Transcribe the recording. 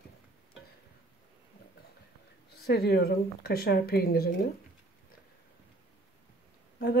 Seriyorum kaşar peynirini. Ara.